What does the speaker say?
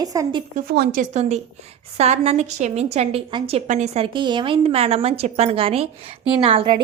సందీప్కి phone చేస్తుంది. Sir నన్ను క్షమించండి అని చెప్పనేసరికి ఏమైంది మేడం అని చెప్పాను, కానీ నేను ఆల్రెడీ.